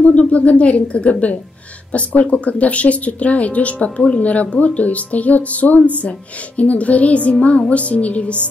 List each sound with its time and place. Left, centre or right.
0.0 s speech: left